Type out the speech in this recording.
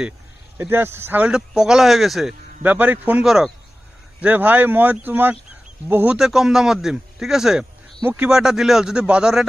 এতিয়া ছাগলীটো পগলা হৈ গৈছে। বেপাৰীক ফোন কৰক যে ভাই, মই তোমাক বহুতে কম দামত দিম, ঠিক আছে, মোক কিবা এটা দিলে হ'ল। যদি বাজাৰ ৰেট।